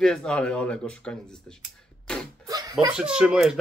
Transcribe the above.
Jest, no ale Olek, oszukaniec jesteś. Bo przytrzymujesz.